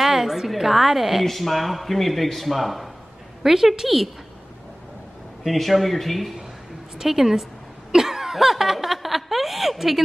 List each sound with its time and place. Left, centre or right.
0.0 s a woman's voice: centre
5.4 s a woman's voice: centre
7.9 s a sound: centre